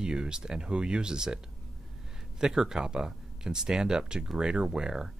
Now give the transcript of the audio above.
Used and who uses it. Thicker kapa can stand up to greater wear.